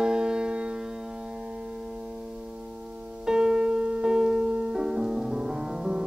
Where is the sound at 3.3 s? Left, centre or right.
Centre.